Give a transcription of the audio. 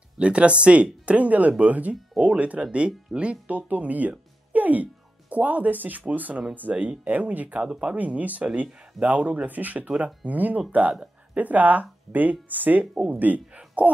Letra C, Trendelenburg. Ou letra D, litotomia. E aí, qual desses posicionamentos aí é o indicado para o início ali da urografia excretora minutada? Letra A, B, C ou D? Qual